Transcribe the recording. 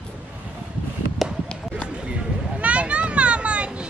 من و مامانی.